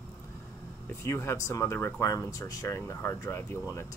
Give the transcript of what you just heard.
If you have some other requirements or sharing the hard drive, you'll want to